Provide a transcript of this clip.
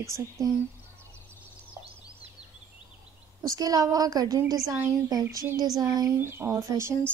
देख सकते हैं। उसके अलावा curtain design, bedsheet design और फैशन।